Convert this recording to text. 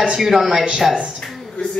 Tattooed on my chest.